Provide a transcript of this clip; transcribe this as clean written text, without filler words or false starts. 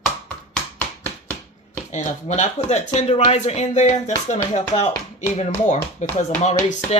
And when I put that tenderizer in there, that's going to help out even more because I'm already